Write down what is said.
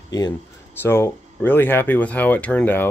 in. So really happy with how it turned out.